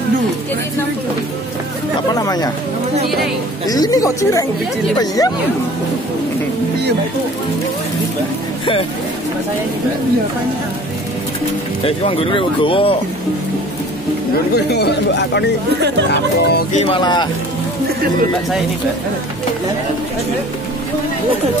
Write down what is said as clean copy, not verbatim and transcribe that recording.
Jadi 60.000. Apa namanya? Cireng. Ini kok cireng? Peyem. Iya, itu. Saya ini, Mbak. Eh, iki nggonku gowo. Nggonku mbok akoni apa ki malah. Mbak, saya ini, Mbak.